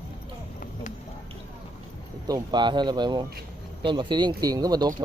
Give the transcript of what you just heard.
ต้มปลา ต้มปลาเท่านั้นไปมงต้นบักซีเรียงติ่งก็มาดก.